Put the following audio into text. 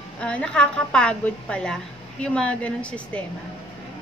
Nakakapagod pala yung mga ganong sistema.